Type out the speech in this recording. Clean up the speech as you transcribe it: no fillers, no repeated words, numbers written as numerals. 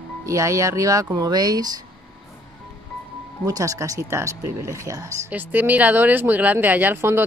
Y ahí arriba, como veis, muchas casitas privilegiadas. Este mirador es muy grande, allá al fondo